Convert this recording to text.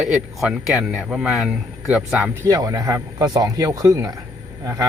อยเอ็ดขอนแก่นเนี่ยประมาณเกือบ 3 เที่ยวนะครับ ก็ 2 เที่ยวครึ่งอะนะครับ